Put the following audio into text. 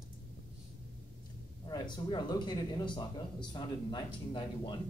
All right, so we are located in Osaka. It was founded in 1991.